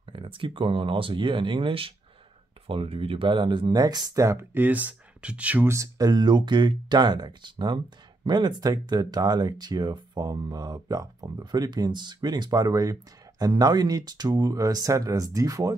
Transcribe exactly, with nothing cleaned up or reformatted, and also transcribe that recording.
Okay, let's keep going on also here in English to follow the video better. And the next step is to choose a local dialect. Now, well, let's take the dialect here from, uh, yeah, from the Philippines. Greetings, by the way. And now you need to uh, set it as default.